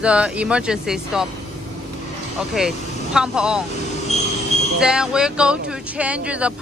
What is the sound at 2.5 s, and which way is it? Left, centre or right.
Speech, centre.